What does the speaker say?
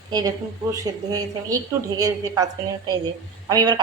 এই দেখুন পুরো সেদ্ধ হয়ে গেছে। আমি একটু ঢেকে দিচ্ছি 5 মিনিট। এই যে আমি এবার।